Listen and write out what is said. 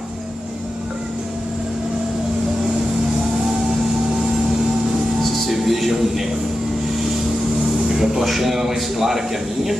Essa cerveja é um neco. Eu já tô achando ela mais clara que a minha.